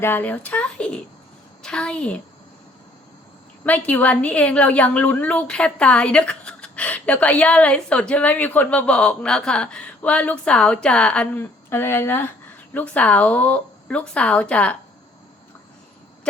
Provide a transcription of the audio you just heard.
ดาแล้วใช่ ใช่ ไม่กี่วันนี้เองเรายังลุ้นลูกแทบตายนะคะ แล้วก็ย่าไลฟ์สดใช่ไหมมีคนมาบอกนะคะ ว่าลูกสาวจะอันอะไรนะลูกสาวจะ